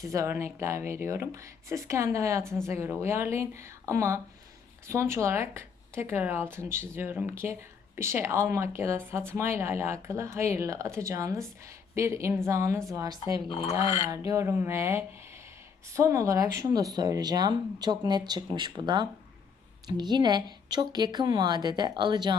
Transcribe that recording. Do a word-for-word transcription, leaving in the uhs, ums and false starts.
Size örnekler veriyorum. Siz kendi hayatınıza göre uyarlayın ama sonuç olarak tekrar altını çiziyorum ki bir şey almak ya da satmayla alakalı hayırlı atacağınız bir imzanız var sevgili yaylar diyorum ve son olarak şunu da söyleyeceğim. Çok net çıkmış bu da. Yine çok yakın vadede alacağınız